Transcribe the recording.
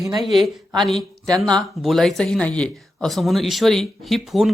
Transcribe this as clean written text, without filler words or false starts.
नाहीये आणि त्यांना बोलायचंही नाहीये, असं म्हणून ईश्वरी ही फोन.